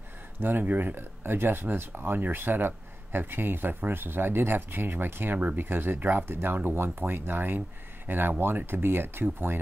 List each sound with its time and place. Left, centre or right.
0.4 s speech: right
6.7 s speech: right